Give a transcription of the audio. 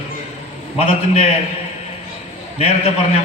മതത്തിന്റെ നേരത്തെ പറഞ്ഞ.